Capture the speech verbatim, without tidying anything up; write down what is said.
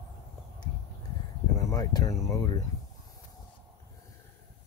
And I might turn the motor.